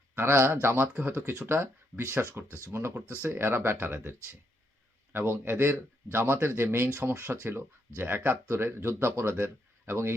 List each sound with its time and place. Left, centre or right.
0.2 s speech: right
5.1 s speech: right